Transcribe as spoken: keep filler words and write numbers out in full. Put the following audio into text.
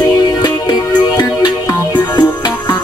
(no speech)